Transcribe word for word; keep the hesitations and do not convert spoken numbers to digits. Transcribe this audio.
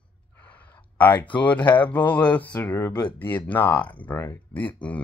I could have molested her, but did not, right? Didn't.